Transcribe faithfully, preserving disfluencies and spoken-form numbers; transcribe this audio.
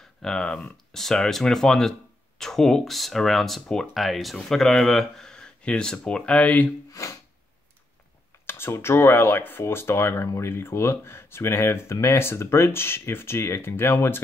Um, so, so we're gonna find the torques around support A. So we'll flick it over. Here's support A. So we'll draw our like force diagram, whatever you call it. So we're gonna have the mass of the bridge, F G acting downwards,